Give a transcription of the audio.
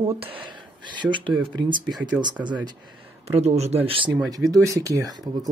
Вот все, что я, в принципе, хотел сказать. Продолжу дальше снимать видосики,